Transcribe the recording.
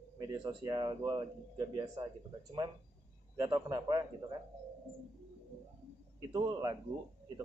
Media sosial, gue lagi gak biasa gitu kan. Cuman gak tau kenapa gitu kan, itu lagu itu.